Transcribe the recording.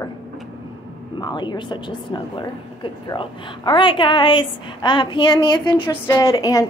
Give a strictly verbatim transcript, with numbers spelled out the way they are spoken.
Molly, you're such a snuggler. Good girl. All right, guys. Uh, P M me if interested, and